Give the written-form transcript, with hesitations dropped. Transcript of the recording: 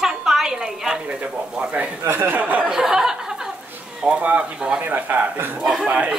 ฉันไปอะไรอย่างเงี้ย มีอะไรจะบอกบอสไหม เพราะว่าพี่บอสนี่แหละค่ะที่หนูออกไป